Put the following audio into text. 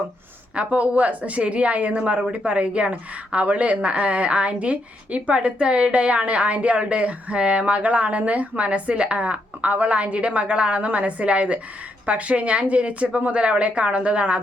അപ്പോൾ ഉവ്വ ശരിയായി എന്ന് മറുപടി പറയുകയാണ്. അവള് ആൻറ്റി ഇപ്പം അടുത്തിടെയാണ് ആൻറ്റി അവളുടെ മകളാണെന്ന് അവൾ ആൻറ്റിയുടെ മകളാണെന്ന് മനസ്സിലായത്. പക്ഷേ ഞാൻ ജനിച്ചപ്പോൾ മുതൽ അവളെ കാണുന്നതാണ്.